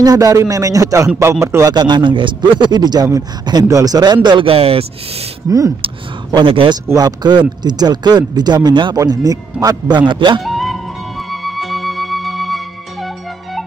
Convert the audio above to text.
Dari neneknya calon papa mertua Kang Anang guys. Dijamin endol serendol guys. Pokoknya guys, uapkeun, jejelkeun, dijamin ya, pokoknya nikmat banget ya.